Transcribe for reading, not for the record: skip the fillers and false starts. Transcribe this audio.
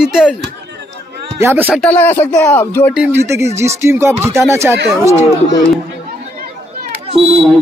जीते। यहाँ पे सट्टा लगा सकते हैं आप, जो टीम जीतेगी, जिस टीम को आप जिताना चाहते हैं उस टीम।